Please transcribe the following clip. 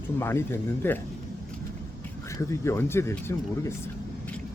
좀 많이 됐는데 그래도 이게 언제 될지는 모르겠어요.